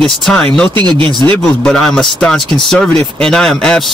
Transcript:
Time. Nothing against liberals, but I'm a staunch conservative, and I am absolutely